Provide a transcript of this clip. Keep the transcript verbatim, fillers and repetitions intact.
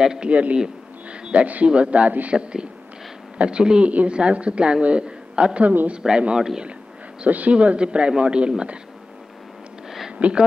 That clearly that she was the Adi Shakti. Actually, in Sanskrit language, Atha means primordial. So she was the primordial mother. Because